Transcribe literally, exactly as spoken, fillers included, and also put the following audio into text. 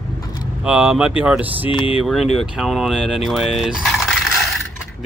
Uh, might be hard to see. We're gonna do a count on it anyways.